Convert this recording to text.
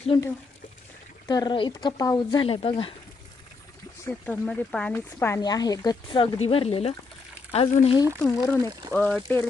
उचलून ठेव. तर इतका पाऊस झालाय बघा, शेतांमध्ये पाणीच पाणी आहे, गच्च अगदी भरलेलं. अजून हे इथून वरून एक टेरेस.